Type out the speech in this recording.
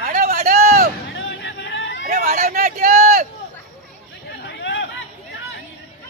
वाढव वाढव, अरे वाढव ना टेक.